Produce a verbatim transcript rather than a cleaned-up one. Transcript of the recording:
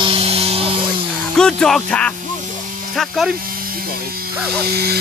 Good dog, Taff. Taff got him? He got him.